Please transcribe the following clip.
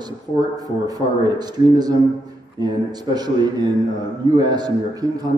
Support for far-right extremism, and especially in US and European